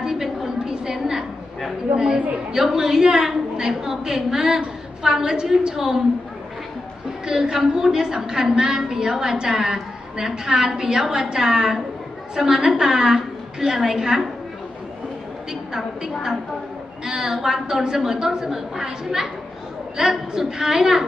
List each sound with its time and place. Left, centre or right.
0.0 s a sound: centre
2.0 s a woman's voice: centre
7.3 s a woman's voice: centre
17.0 s a woman's voice: centre